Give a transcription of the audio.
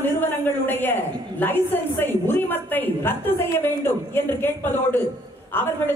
நிறுவனங்களுடைய லைசன்ஸை, உரிமத்தை ரத்து செய்ய வேண்டும் என்று கேட்பதோடு அவர்களுக்கு.